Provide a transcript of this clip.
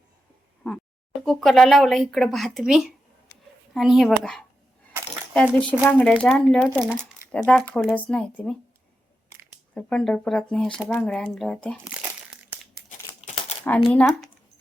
हां, कुकरला लावलं इकडं भात मी. आणि हे बघा, त्या दिवशी बांगड्या ज्या आणल्या होत्या ना, त्या दाखवल्याच नाही ते मी. तर पंढरपुरात अशा बांगड्या आणल्या होत्या. आणि ना.